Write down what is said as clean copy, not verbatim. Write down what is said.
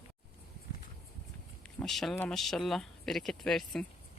Maşallah maşallah. Bereket versin.